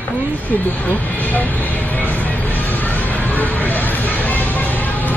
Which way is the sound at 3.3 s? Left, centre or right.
Left.